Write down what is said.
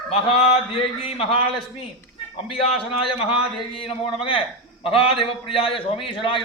மகாதேவி மகாலட்சுமி அம்பிகாசனாய மகாதேவியை நமோ நமக. மகாதேவ பிரியாய சோமீஸ்வராய.